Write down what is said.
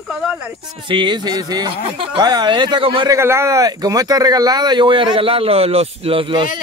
$5. Sí, sí, sí. Vaya, esta como es regalada, como esta es regalada, yo voy a regalar los.